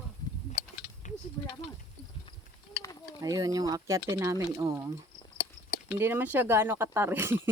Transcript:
Ayun, yung akyatin namin, oh. Hindi naman siya gaano katarik.